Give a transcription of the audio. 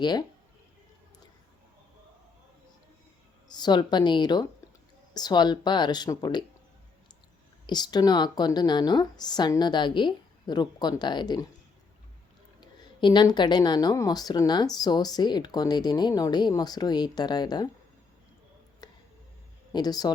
ಸ್ವಲ್ಪ ನೀರು, ಸ್ವಲ್ಪ ಅರಿಶಿನ ಪುಡಿ ಇಷ್ಟನ್ನು ಹಾಕ್ಕೊಂಡು ನಾನು ಸಣ್ಣದಾಗಿ ರುಬ್ಕೊತಾ ಇದ್ದೀನಿ. ಇನ್ನೊಂದು ಕಡೆ ನಾನು ಮೊಸರನ್ನ ಸೋಸಿ ಇಟ್ಕೊಂಡಿದ್ದೀನಿ. ನೋಡಿ, ಮೊಸರು ಈ ಥರ ಇದೆ. ಇದು.